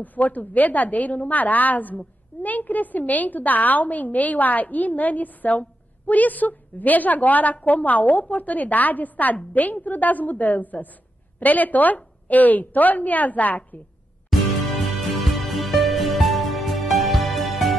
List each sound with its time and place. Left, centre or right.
0.0 s a woman's voice: left
14.8 s music: centre